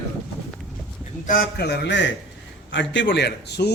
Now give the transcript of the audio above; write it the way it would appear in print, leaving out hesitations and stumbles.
എന്താ കളർ അല്ലേ? അടിപൊളിയാണ്.